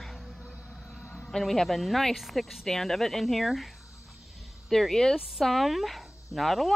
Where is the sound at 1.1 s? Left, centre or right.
Centre.